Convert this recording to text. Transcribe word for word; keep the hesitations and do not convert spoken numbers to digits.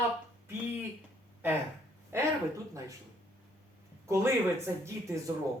Пі R. R ви тут знайшли. Коли ви це, діти, зробите,